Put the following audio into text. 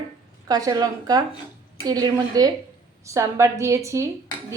কাঁচা লঙ্কা তেলের মধ্যে সাম্বার দিয়েছি।